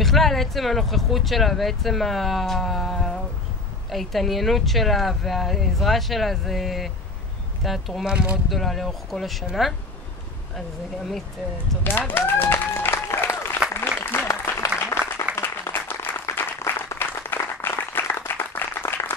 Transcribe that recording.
בכלל, עצם הנוכחות שלה ועצם ההתעניינות שלה והעזרה שלה, זה הייתה תרומה מאוד גדולה לאורך כל השנה. אז עמית, תודה.